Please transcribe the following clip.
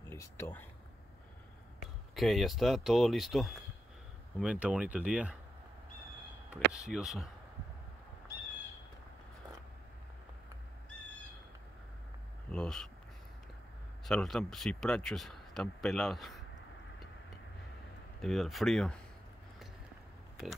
Listo. Ok, ya está todo listo. Momento bonito el día. Precioso. Los árboles están ciprachos, están pelados debido al frío. Pero